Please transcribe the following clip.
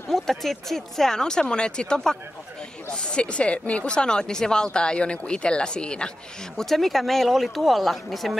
Mutta sehän on semmoinen, että sit on pakko, se, niin kuin sanoit, niin se valta ei ole niin kuin itsellä siinä. Mutta se, mikä meillä oli tuolla, niin se.